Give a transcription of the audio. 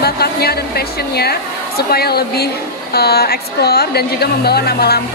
Bakatnya dan passionnya supaya lebih explore dan juga membawa nama Lampung.